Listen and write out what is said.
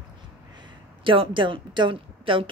Don't